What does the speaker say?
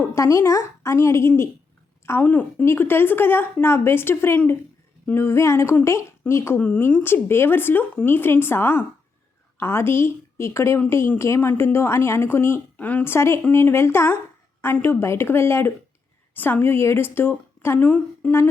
తనేనా అని అడిగింది. అవును, నీకు తెలుసు కదా నా బెస్ట్ ఫ్రెండ్. నువ్వే అనుకుంటే నీకు మించి బేవర్స్లు నీ ఫ్రెండ్సా? ఆది ఇక్కడే ఉంటే ఇంకేమంటుందో అని అనుకుని సరే నేను వెళ్తా అంటూ బయటకు వెళ్ళాడు. సంయు ఏడుస్తూ తను నన్ను.